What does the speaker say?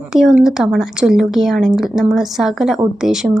21 തവണ ചൊല്ലുകയാണെങ്കിൽ നമ്മൾ സകല ഉദ്ദേശങ്ങളും.